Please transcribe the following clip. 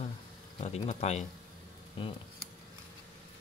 Là tính mặt tay. Ừ.